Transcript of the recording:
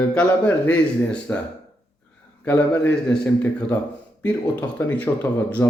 Qələbə Residence MTK-da bir otaqdan iki otağa.